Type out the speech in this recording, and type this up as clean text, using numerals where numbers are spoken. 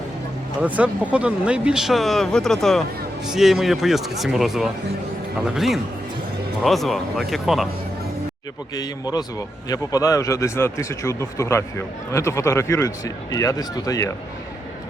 Але це, походу, найбільша витрата всієї моєї поїздки, ці морозива. Але, блін, морозиво, like як фона. Ще поки я їм морозиво, я попадаю вже десь на 1001 фотографію. Вони то фотографірують всі, і я десь тут є.